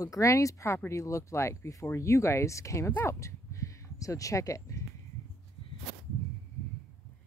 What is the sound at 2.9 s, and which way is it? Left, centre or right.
Speech, left.